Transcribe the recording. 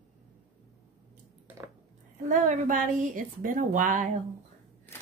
Hello everybody, it's been a while.